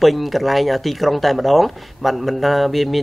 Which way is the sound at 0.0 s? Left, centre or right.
Centre.